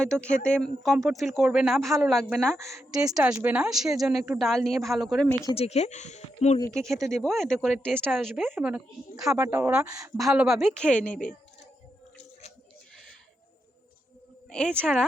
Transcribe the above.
হয়তো খেতে comfort feel করবে না, ভালো লাগবে না, টেস্ট আসবে না। সেজন্য একটু ডাল নিয়ে ভালো করে মেখে চেখে মুরগিকে খেতে দেবো। এতে করে টেস্ট আসবে এবং খাবারটা ওরা ভালোভাবে খেয়ে নেবে। এছাড়া।